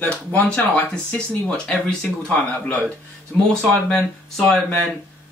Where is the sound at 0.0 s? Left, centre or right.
Left.